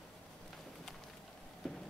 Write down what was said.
(no speech)